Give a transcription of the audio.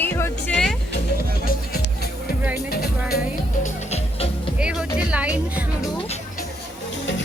এই হচ্ছে ব্রাইটনেসটা বাড়াই। এই হচ্ছে লাইন শুরু।